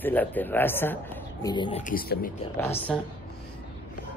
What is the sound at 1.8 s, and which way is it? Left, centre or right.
Speech, left.